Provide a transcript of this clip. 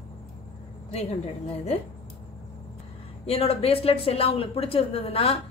300ங்க இது. என்னோட பிரேஸ்லெட்ஸ் எல்லாம் உங்களுக்கு பிடிச்சிருந்ததுன்னா